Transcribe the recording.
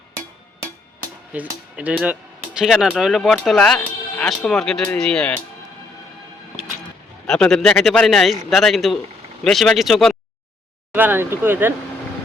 এটা হলো ঠিকানাটা হলো বটতলা আসকো মার্কেটের এরিয়া। আপনাদের দেখাইতে পারি নাই দাদা, কিন্তু বেশিরভাগই চোখ বন্ধ। বানান একটু করে দেন।